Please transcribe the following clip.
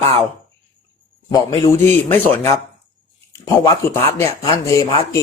ปล่า บอกไม่รู้ที่ไม่สนครับ เพราะวัดสุทัศน์เนี่ยท่านเทพระเก